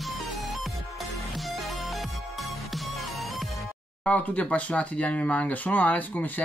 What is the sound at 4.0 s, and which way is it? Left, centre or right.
Speech, left.